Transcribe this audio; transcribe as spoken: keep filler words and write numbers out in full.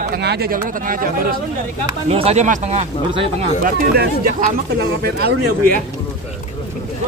Tengah aja jalurnya, tengah aja, lurus. Lurus aja Mas, tengah. Lurus aja tengah. Berarti udah sejak lama kenal Rafael Alun ya Bu ya?